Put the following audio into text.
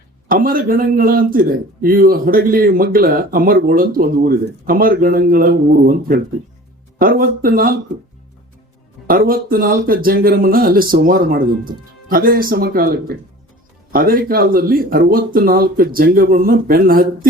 ಅಮರ ಗಣಂಗಳ ಅಂತಿದೆ. ಈ ಹಡಗಲಿ ಮಗ್ಲ ಅಮರ್ಗೋಳ ಅಂತ ಒಂದು ಊರಿದೆ, ಅಮರ್ ಗಣಂಗಳ ಊರು ಅಂತ ಹೇಳ್ತೀವಿ. 64 ಜಂಗಮನ ಅಲ್ಲಿ ಸಂಹಾರ ಮಾಡಿದಂತ. ಅದೇ ಸಮಕಾಲಕ್ಕೆ, ಅದೇ ಕಾಲದಲ್ಲಿ 64 ಜಂಗಮನ್ನ ಬೆನ್ನ ಹತ್ತಿ.